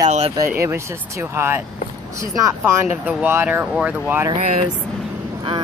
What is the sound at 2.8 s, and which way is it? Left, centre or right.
Speech, centre.